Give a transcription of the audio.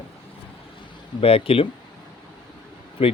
ബാക്കിലും.